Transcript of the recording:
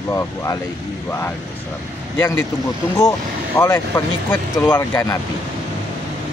Alaihi Wasallam, yang ditunggu-tunggu oleh pengikut keluarga Nabi.